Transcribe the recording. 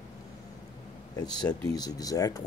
Had said these exact